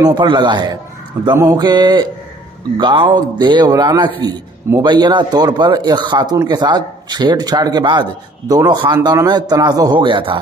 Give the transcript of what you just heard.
पर लगा है। दमोह के गांव देवराना की मुबैना तौर पर एक खातून के साथ छेड़छाड़ के बाद दोनों खानदानों में तनाज़ हो गया था।